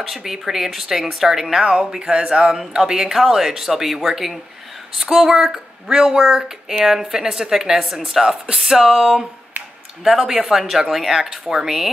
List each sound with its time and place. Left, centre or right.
0.0 s speech: centre